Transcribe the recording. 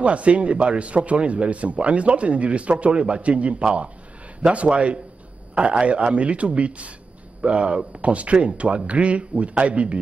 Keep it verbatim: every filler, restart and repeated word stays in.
We are saying about restructuring is very simple, and it's not in the restructuring about changing power. That's why I, I am a little bit uh, constrained to agree with I B B.